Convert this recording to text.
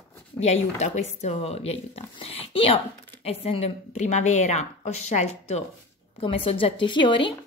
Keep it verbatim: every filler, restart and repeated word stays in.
Vi aiuta, questo vi aiuta. Io, essendo in primavera, ho scelto come soggetto i fiori.